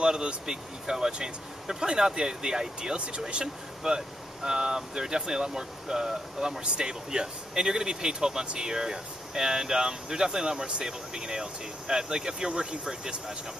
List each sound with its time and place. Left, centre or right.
0.0 s speech: right
0.5 s speech: centre
6.6 s speech: right